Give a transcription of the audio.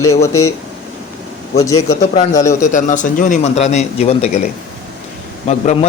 व जे गतप्राण झाले होते त्यांना संजीवनी मंत्राने जिवंत केले. मग ब्रह्म.